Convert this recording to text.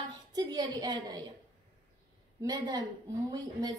حتى ديالي انايا. مادام أمي.